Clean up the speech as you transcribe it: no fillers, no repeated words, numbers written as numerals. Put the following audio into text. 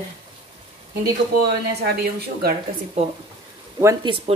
Hindi ko po nasabi yung sugar kasi po 1 teaspoon.